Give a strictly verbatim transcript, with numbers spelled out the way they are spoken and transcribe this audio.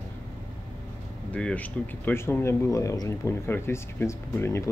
Две штуки точно у меня было, я уже не помню характеристики, в принципе, были неплохие.